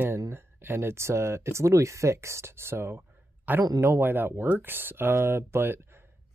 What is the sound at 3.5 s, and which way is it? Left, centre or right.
Speech, right.